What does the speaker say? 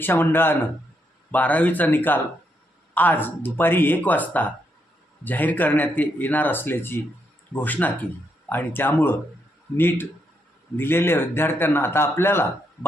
परीक्षा मंडळानं 12वीचा निकाल आज दुपारी 1 वाजता जाहीर करण्यात येणार असल्याची घोषणा केली आणि त्यामुळं नीट दिलेल्या विद्यार्थ्यांना आता आपल्याला.